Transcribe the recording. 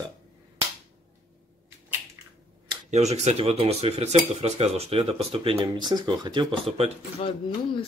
Я уже, кстати, в одном из своих рецептов рассказывал, что я до поступления в медицинского хотел поступать в одном из